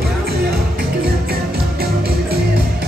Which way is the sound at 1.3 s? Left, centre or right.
Right.